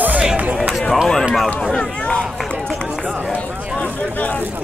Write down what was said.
He's calling him out there.